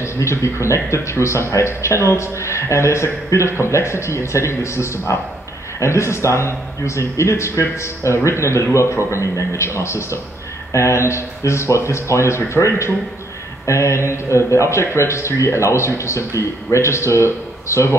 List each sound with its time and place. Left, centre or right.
0.0 s a man's voice: left